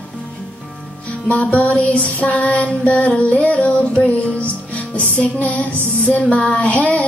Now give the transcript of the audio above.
My body's fine, but a little bruised. The sickness is in my head.